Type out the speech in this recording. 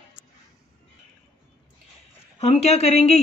हम क्या करेंगे?